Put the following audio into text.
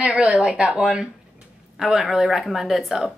I didn't really like that one. I wouldn't really recommend it, so.